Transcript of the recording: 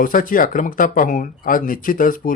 पावसाची आक्रमकता पाहून आज निश्चितच पूर.